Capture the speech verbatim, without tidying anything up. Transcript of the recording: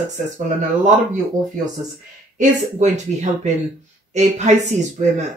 Successful, and a lot of you Ophiuchus is going to be helping a Pisces women.